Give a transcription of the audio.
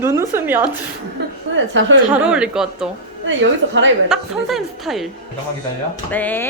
눈웃음이 아주 네, 잘 어울려. 잘 어울릴 것 같죠? 근데 여기서 갈아입어야 돼. 딱 선생님 스타일. 잠깐만 기다려. 네.